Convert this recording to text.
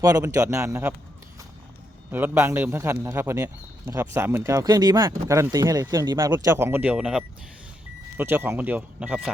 เพราะรถมันจอดนานนะครับ รถบางเดิมทั้งคันนะครับคันนี้นะครับ39,000เครื่องดีมากการันตีให้เลยเครื่องดีมากรถเจ้าของคนเดียวนะครับ รถเจ้าของคนเดียวนะครับ